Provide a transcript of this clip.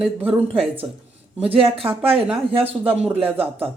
भरून ठेवायचं, म्हणजे या खापा आहे ना ह्यासुद्धा मुरल्या जातात.